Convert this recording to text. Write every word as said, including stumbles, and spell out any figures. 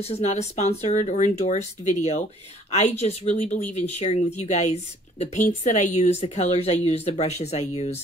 This is not a sponsored or endorsed video. I just really believe in sharing with you guys the paints that I use, the colors I use, the brushes I use.